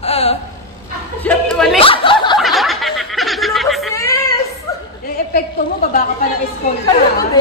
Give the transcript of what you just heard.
Shit, mali. Gulo mo, sis! Eh, epekto mo, baba ka pa ng escolta.